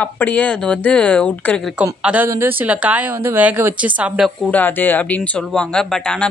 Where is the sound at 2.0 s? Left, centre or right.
Centre.